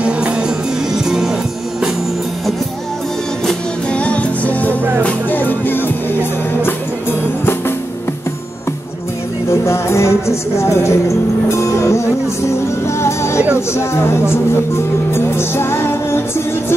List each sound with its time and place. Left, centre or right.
0.0 s music: centre
3.9 s music: centre
9.5 s music: left